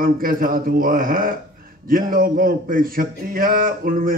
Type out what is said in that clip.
के साथ हुआ है। जिन लोगों पे शक्ति है उनमें।